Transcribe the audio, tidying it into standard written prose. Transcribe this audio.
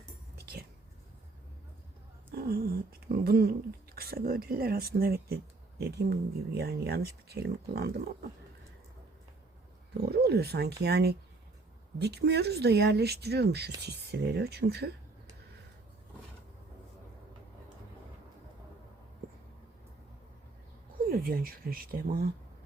Dikerim. Bunun kısa gövdeliler aslında, evet, dediğim gibi yani yanlış bir kelime kullandım ama doğru oluyor sanki, yani dikmiyoruz da yerleştiriyormuşuz hissi veriyor çünkü koyuyoruz yani şuraya işte ama.